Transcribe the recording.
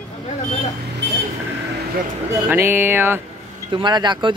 आणि तुम्हाला दाखवतो.